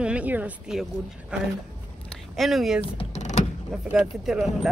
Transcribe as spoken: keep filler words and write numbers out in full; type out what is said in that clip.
My ear no stay good. And anyways, I forgot to tell you that.